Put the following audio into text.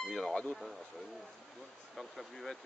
Mais il y en aura d'autres, hein, rassurez-vous. Tant que la buvette.